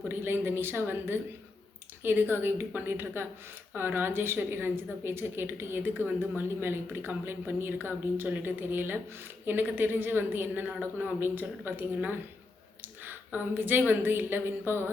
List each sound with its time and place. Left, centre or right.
0.1 s a woman's voice: right
13.1 s a woman's voice: right